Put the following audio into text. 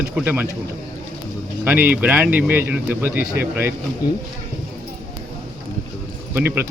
ఉంచుకుంటే మంచిగా ఉంటుంది. కానీ ఈ బ్రాండ్ ఇమేజ్ను దెబ్బతీసే ప్రయత్నం కొన్ని.